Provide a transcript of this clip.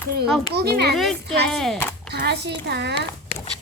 그리고 아, 구기면 안 돼. 모를게. 다시 다.